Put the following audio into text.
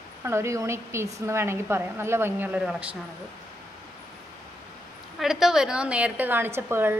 കണ്ടോ, ഒരു unique piece എന്ന് വേണമെങ്കിൽ പറയാം. നല്ല ഭംഗിയുള്ളൊരു കളക്ഷനാണിത്. അടുത്ത വരുന്നത് നേരത്തെ കാണിച്ച പേൾ.